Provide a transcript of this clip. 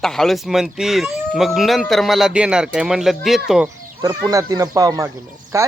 हळूच म्हणतील, मग नंतर मला देणार काय? म्हणलं देतो. तर पुन्हा तिनं पाव मागितलं. काय?